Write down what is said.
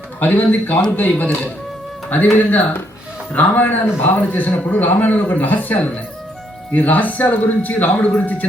10 మంది కానుక ఇవ్వదగ్గర. అదేవిధంగా రామాయణాన్ని భావన చేసినప్పుడు రామాయణంలో కొన్ని రహస్యాలు ఉన్నాయి. ఈ రహస్యాల గురించి, రాముడి గురించి.